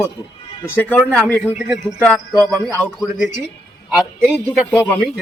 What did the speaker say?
হতো। তো সে কারণে আমি এখান থেকে দুটা টব আমি আউট করে দিয়েছি। আর এই দুটা টব আমি